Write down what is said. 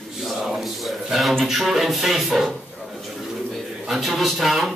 That I will be true and faithful unto this town.